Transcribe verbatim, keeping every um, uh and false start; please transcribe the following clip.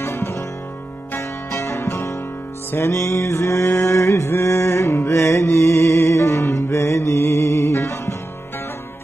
Senin zülfün benim, benim.